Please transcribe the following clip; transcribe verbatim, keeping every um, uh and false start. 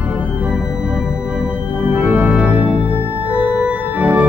(no speech)